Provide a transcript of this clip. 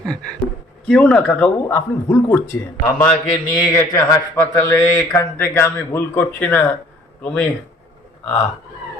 কেউ না কাকাবু, আপনি ভুল করছেন। আমাকে নিয়ে গেছে হাসপাতালে, এখান থেকে আমি ভুল করছি না। তুমি আহ।